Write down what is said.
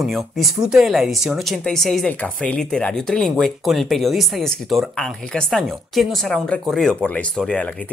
Junio, disfrute de la edición 86 del Café Literario Trilingüe con el periodista y escritor Ángel Castaño, quien nos hará un recorrido por la historia de la crítica.